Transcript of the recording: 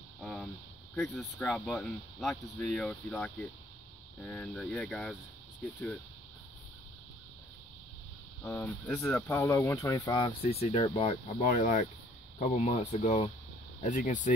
Click the subscribe button, like this video if you like it, and yeah guys, let's get to it. This is a Apollo 125cc dirt bike. I bought it like a couple months ago. As you can see,